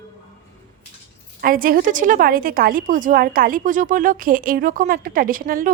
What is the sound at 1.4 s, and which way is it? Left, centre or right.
A woman's voice, right.